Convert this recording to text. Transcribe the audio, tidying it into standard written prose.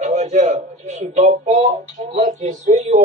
واجہ، شی گپا من قصہ